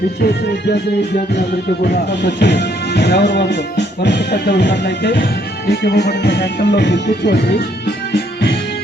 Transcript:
విచ్చేసిన విద్యార్థులందరికీ కూడా వచ్చి ఎవరు వారు వరుస సంఖ్యలు ఉన్నట్లయితే మీకు ఇవ్వబడిన సెంటర్లో మీరు కూర్చోండి.